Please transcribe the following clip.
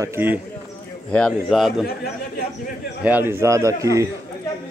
Aqui realizado aqui.